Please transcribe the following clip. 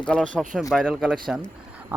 Colour সবসময় viral collection.